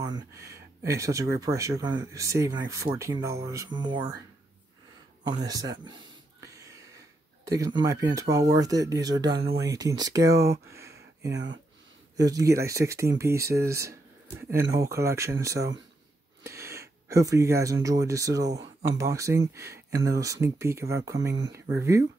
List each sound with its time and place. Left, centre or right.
0.0 s speech: centre
5.2 s speech: centre
7.6 s speech: centre
11.3 s speech: right
12.3 s speech: centre
16.4 s a sound: centre
17.8 s speech: centre